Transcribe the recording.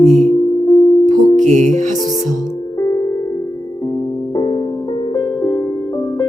포기하소서.